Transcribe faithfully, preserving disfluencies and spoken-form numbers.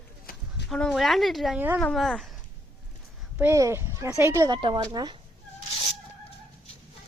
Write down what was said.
அவனுங்க விளையாண்டுட்டு இருக்காங்கன்னா நம்ம போய் என் சைக்கிளை கட்ட பாருங்க.